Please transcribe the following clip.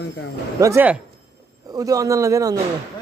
लक्ष्य ऊ त्यो अन्जनलाई दिएन, अन्जनलाई।